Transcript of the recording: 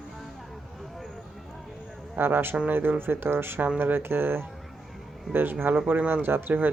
আর আসন্ন ঈদ উল ফিতর সামনে রেখে বেশ ভালো পরিমাণ যাত্রী হয়ে।